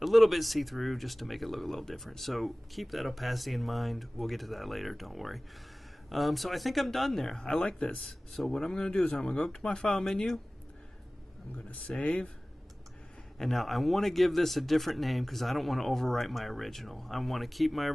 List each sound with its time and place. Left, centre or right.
0.0 s speech: centre; by 8.1 s left
8.3 s speech: centre
11.5 s speech: left
13.4 s speech: centre